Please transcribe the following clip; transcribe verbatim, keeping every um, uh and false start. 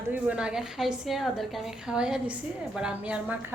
দুই বোন আগে খাইছে, ওদেরকে আমি খাওয়াইয়া দিছি, এবার আমি আর মা।